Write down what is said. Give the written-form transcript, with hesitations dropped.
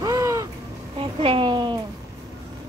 Airplane.